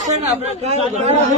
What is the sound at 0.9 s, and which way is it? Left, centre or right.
Speech, right.